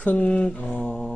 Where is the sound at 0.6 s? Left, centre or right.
Left.